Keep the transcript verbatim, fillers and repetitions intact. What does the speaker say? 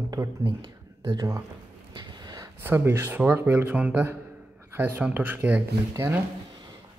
To'rtning D javob. S besh so'roq belgisi o'rnida qaysi son turishi kerak deyilibdi yana.